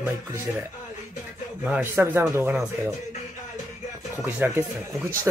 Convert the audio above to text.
今ゆっくりしてて。まあ久々の動画なんですけど、告知だけっすね。告知と。